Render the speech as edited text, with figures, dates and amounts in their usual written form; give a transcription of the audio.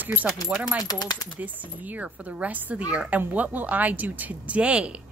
Yourself, what are my goals this year for the rest of the year? And what will I do today?